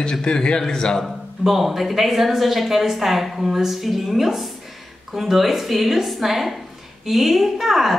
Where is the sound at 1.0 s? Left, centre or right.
Centre.